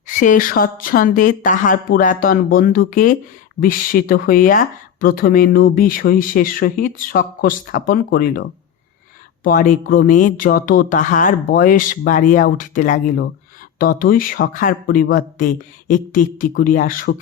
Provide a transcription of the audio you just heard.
সে স্বচ্ছন্দে তাহার পুরাতন বন্ধুকে বিস্মিত হইয়া প্রথমে নবী সহিসের সহিত সখ্য স্থাপন করিল। পরে ক্রমে যত তাহার বয়স বাড়িয়া উঠিতে লাগিল, ততই সখার পরিবর্তে একটি একটি করিয়া সখী।